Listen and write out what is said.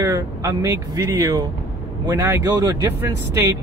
I make video when I go to a different state.